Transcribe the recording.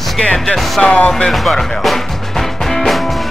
Skin just soft as buttermilk.